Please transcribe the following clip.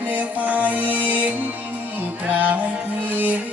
ลวไฟ ปลายที